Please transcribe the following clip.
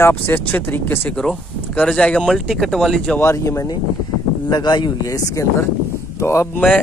आपसे अच्छे तरीके से ग्रो कर जाएगा। मल्टीकट वाली ज्वार ये मैंने लगाई हुई है इसके अंदर। तो अब मैं